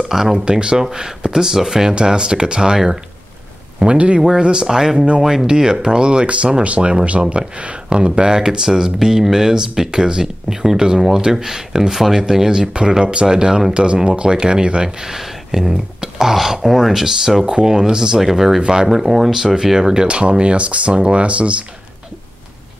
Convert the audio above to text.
I don't think so. But this is a fantastic attire. When did he wear this? I have no idea. Probably like SummerSlam or something. On the back it says Be Miz because who doesn't want to? And the funny thing is you put it upside down and it doesn't look like anything. And oh, orange is so cool. And this is like a very vibrant orange. So if you ever get Tommy-esque sunglasses,